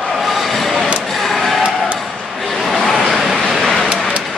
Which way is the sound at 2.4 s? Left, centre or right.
Centre.